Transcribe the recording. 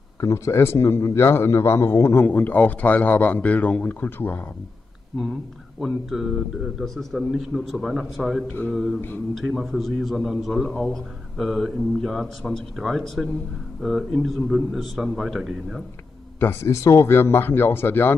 Genug zu essen und ja, eine warme Wohnung und auch Teilhabe an Bildung und Kultur haben. Mhm. Und das ist dann nicht nur zur Weihnachtszeit ein Thema für Sie, sondern soll auch im Jahr 2013 in diesem Bündnis dann weitergehen, ja? Das ist so. Wir machen ja auch seit Jahren